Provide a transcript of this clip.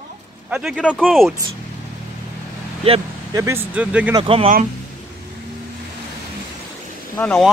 I didn't get a coat. Yeah, busy didn't gonna come, Mom. No.